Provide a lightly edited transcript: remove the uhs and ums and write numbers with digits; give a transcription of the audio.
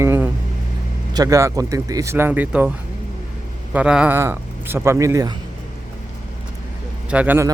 Tiyaga, konting tiis lang dito para sa pamilya. Tsaka ganun.